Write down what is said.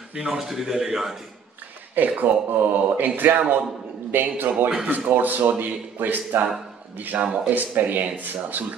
i nostri delegati. Ecco, entriamo dentro poi il discorso di questa, diciamo, esperienza sul